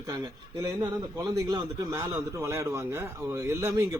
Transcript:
இருக்காங்க. இதுல என்னன்னா இந்த குழந்தைங்களாம் வந்துட்டு மேல வந்துட்டு விளையாடுவாங்க. எல்லாமே இங்க.